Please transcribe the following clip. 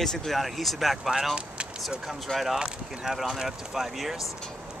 Basically on adhesive back vinyl, so it comes right off. You can have it on there up to 5 years.